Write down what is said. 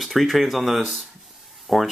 There's 3 trains on this orange.